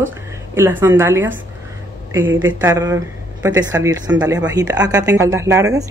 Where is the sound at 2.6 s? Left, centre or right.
Centre.